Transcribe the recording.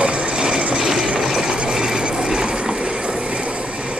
(no speech)